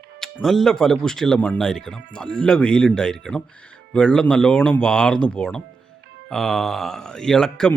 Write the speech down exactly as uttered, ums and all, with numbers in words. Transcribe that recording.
നല്ല ഫലപുഷ്ടിയുള്ള മണ്ണായിരിക്കണം, നല്ല വെയിലുണ്ടായിരിക്കണം, വെള്ളം നല്ലോണം വാർന്നു പോകണം, ഇളക്കം.